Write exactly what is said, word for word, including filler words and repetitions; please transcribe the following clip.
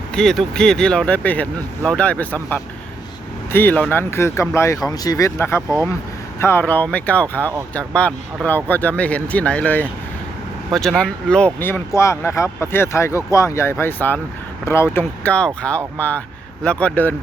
ที่ทุกที่ที่เราได้ไปเห็นเราได้ไปสัมผัส ที่เหล่านั้นคือกำไรของชีวิตนะครับผม ถ้าเราไม่ก้าวขาออกจากบ้าน เราก็จะไม่เห็นที่ไหนเลย เพราะฉะนั้นโลกนี้มันกว้างนะครับ ประเทศไทยก็กว้างใหญ่ไพศาลเราจงก้าวขาออกมา แล้วก็เดิน